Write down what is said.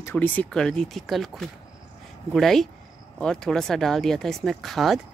थोड़ी सी कर दी थी कल गुड़ाई और थोड़ा सा डाल दिया था इसमें खाद।